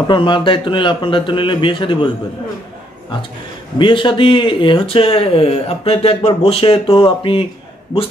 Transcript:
আপনার মার দায়িত্ব নিলে, আপনার দায়িত্ব নিলে বিয়ে শাদী বসবেন। আচ্ছা, বিয়ে শাদী হচ্ছে আপনি তো একবার বসে তো আপনি বুঝতে।